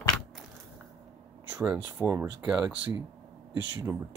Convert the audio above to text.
Transformers Galaxy, issue number